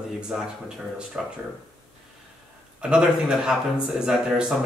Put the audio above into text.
The exact material structure. Another thing that happens is that there are some